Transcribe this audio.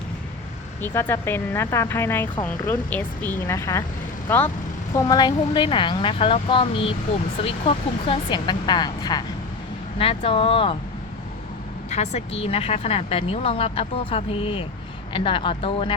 นี่ก็จะเป็นหน้าตาภายในของรุ่น SV นะคะ ก็พวงมาลัยหุ้มด้วยหนังนะคะ แล้วก็มีปุ่มสวิตช์ควบคุมเครื่องเสียงต่างๆ ค่ะ หน้าจอ ทัชสกรีนนะคะ ขนาด 8 นิ้วรองรับ Apple CarPlay Android Auto นะ